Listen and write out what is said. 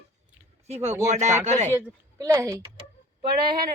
શીખો ગોડા કરે. પેલા હે. પણ હે ને.